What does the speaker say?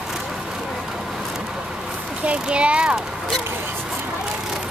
I can't get out.